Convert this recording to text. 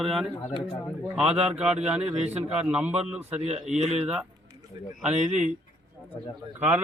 కానీ ఆధార్ కార్డు కానీ ration card నంబర్లు సరిగా ఇవ్వలేదా అనేది కారణం.